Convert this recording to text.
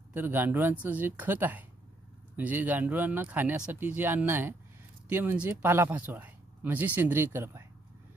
तर गांडुळांचं जे खत आहे, म्हणजे गांडुळांना खाण्यासाठी जे अन्न आहे ते म्हणजे पालापाचोळा आहे, म्हणजे सेंद्रिय कर्ब आहे.